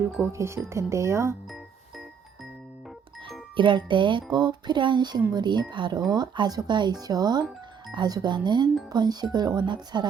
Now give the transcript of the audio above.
울고 계실 텐데요. 이럴 때 꼭 필요한 식물이 바로 아주가이죠. 아주가는 번식을 워낙